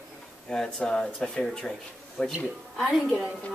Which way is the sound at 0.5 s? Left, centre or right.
Centre.